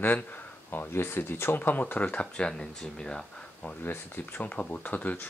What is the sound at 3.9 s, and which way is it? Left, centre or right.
Speech, left.